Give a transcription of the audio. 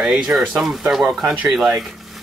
Asia or some third world country, like,